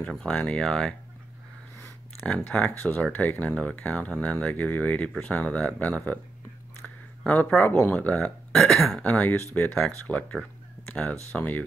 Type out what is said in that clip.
Pension Plan EI, and taxes are taken into account, and then they give you 80% of that benefit. Now the problem with that, and I used to be a tax collector, as some of you